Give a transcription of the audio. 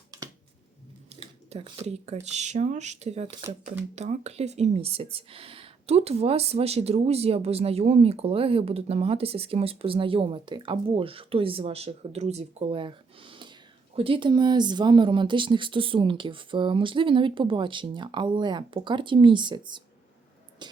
Так, трійка чаш, дев'ятка пентаклів і місяць. Тут вас ваші друзі або знайомі, колеги будуть намагатися з кимось познайомити, або ж хтось з ваших друзів, колег хотітиме з вами романтичних стосунків, можливі навіть побачення, але по карті місяць.